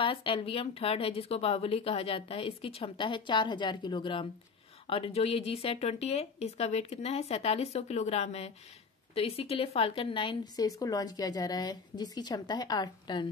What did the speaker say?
पास LVM third है जिसको बाहुबली कहा जाता है, इसकी क्षमता है 4000 किलोग्राम। और जो ये GSAT-20 है इसका वेट कितना है, 4700 किलोग्राम है। तो इसी के लिए फाल्कन 9 से इसको लॉन्च किया जा रहा है जिसकी क्षमता है 8 टन।